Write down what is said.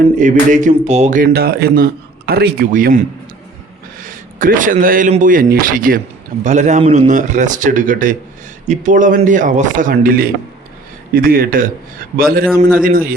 എവിടേക്കും പോകേണ്ട എന്ന് അറിയിക്കുകയും കൃഷ് എന്തായാലും പോയി അന്വേഷിക്കുക, ബലരാമനൊന്ന് റെസ്റ്റ് എടുക്കട്ടെ, ഇപ്പോൾ അവന്റെ അവസ്ഥ കണ്ടില്ലേ. ഇത് കേട്ട് ബലരാമൻ അതിന്